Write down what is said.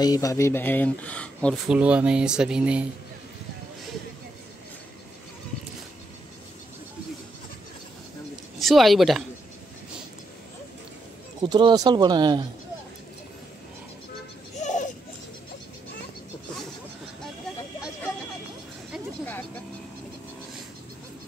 भाभी बहन और फुलवा ने सभी ने। શું આવી બેટા? કૂતરો તો અસલ પણ.